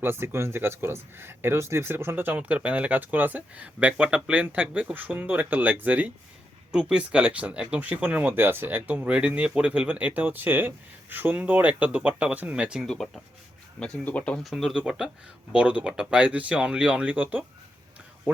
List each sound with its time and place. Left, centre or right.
0.0 s speech: right
12.8 s speech: centre
13.7 s speech: centre
14.4 s speech: centre